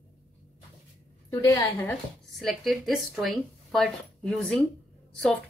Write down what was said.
Today I have selected this drawing for using soft.